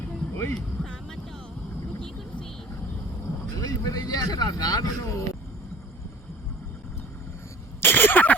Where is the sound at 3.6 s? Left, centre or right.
Left.